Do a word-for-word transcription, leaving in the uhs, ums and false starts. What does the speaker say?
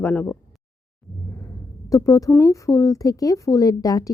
বানাবো। তো প্রথমেই ফুল থেকে ফুলের ডাঁটি।